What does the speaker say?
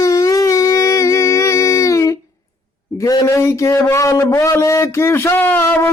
গেলেই কেবল বলে কি সব।